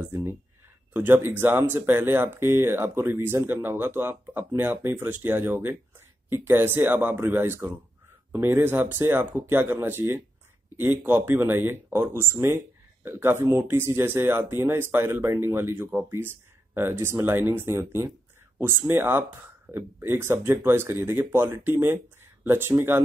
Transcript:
दिन नहीं। तो जब एग्जाम से पहले आपको रिवीजन करना होगा तो आप अपने आप में ही फ्रस्ट्रेट आ जाओगे कि कैसे अब आप रिवाइज करो। तो मेरे हिसाब से आपको क्या करना चाहिए, एक कॉपी बनाइए और उसमें काफ़ी मोटी सी जैसे आती है ना स्पाइरल बाइंडिंग वाली जो कॉपीज जिसमें लाइनिंग्स नहीं होती हैं, उसमें आप एक सब्जेक्ट वाइज करिए। देखिए पॉलिटी में लक्ष्मीकांत।